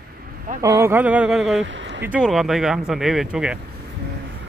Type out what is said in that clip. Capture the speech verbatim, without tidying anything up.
어, 가자, 가자, 가자, 가자. 이쪽으로 간다. 이거 항상 내 왼쪽에.